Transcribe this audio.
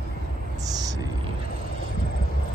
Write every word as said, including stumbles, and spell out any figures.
Let's see.